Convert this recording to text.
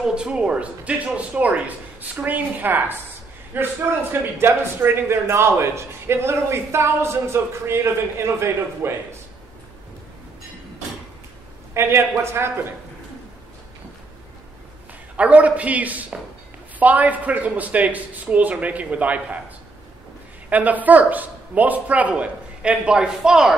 Tours, digital stories, screencasts. Your students can be demonstrating their knowledge in literally thousands of creative and innovative ways. And yet, what's happening? I wrote a piece, 5 Critical Mistakes Schools Are Making with iPads. And the first, most prevalent, and by far